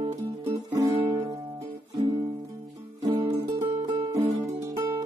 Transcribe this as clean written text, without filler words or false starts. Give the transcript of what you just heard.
(no speech)